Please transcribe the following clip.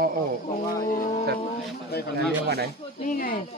โอ้ จัดงานเลี้ยงวันไหน นี่ไง